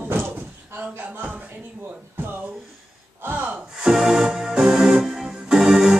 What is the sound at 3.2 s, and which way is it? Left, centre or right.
Speech, right.